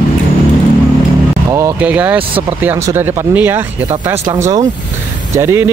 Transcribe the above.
Oke guys, seperti yang sudah di depan ini ya, kita tes langsung. Jadi ini